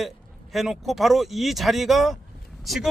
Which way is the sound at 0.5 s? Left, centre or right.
Centre.